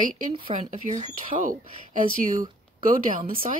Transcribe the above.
Right in front of your toe as you go down the side.